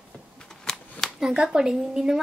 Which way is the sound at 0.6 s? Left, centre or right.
Centre.